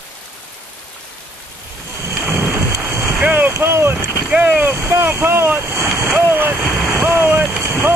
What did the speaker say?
Go, pull it, go, come on, pull it, pull it, pull it, pull.